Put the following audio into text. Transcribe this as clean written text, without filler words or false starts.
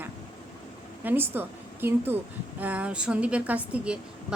জানিস তো। কিন্তু সন্দীপের কাছ থেকে।